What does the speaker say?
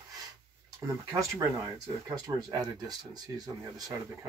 And the customer and I, the customer's at a distance. He's on the other side of the country.